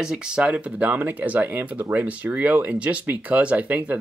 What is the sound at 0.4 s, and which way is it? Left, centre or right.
Speech, centre.